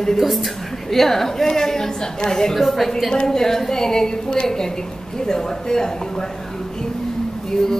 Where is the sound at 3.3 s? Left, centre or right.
Centre.